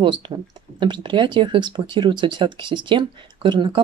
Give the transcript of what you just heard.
На предприятиях эксплуатируются десятки систем, которые